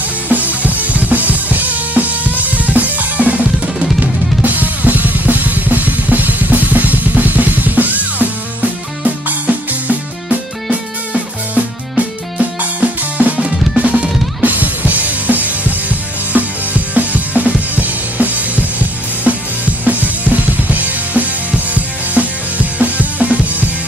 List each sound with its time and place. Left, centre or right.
0.3 s drum kit: right
9.0 s music: right
12.4 s drum: right
14.4 s drum kit: right